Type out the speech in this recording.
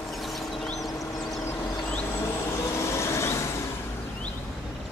(no speech)